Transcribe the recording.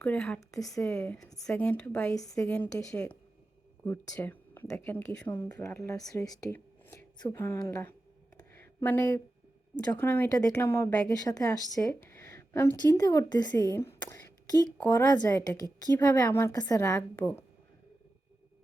করে হাঁটতেছে, second by সেকেন্ডে সে ঘুরছে। দেখেন কি সুন্দর আল্লাহর সৃষ্টি, সুবহানাল্লাহ। মানে যখন আমি এটা দেখলাম আমার ব্যাগের সাথে আসছে, আমি চিন্তা করতেছি কি করা যায়, এটাকে কিভাবে আমার কাছে রাখবো।